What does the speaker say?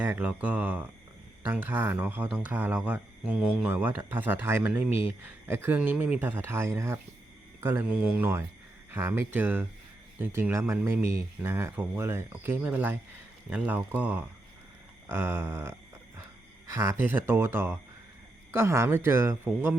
กเราก็ ตั้งค่าเนาะเข้าตั้งค่าเราก็งงๆหน่อยว่าภาษาไทยมันไม่มีไอ้เครื่องนี้ไม่มีภาษาไทยนะครับ ก็เลยงงๆหน่อย หาไม่เจอจริงๆแล้วมันไม่มีนะฮะผมก็เลยโอเคไม่เป็นไร งั้นเราก็ หา Play Store ต่อ ก็หาไม่เจอผมก็